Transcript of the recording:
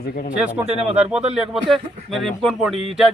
చేసుకుంటేనేమో సరిపోతుంది, లేకపోతే మీరు నింపుకొని పోండి. ఇటాచ్.